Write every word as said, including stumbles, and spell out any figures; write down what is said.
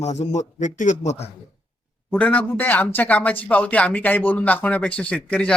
माझं मत, व्यक्तिगत मत आहे. कुठे ना कुठे आमच्या कामाची पावती आम्ही काही बोलून दाखवण्यापेक्षा शेतकरी.